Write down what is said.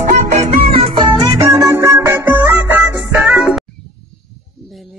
Beleza.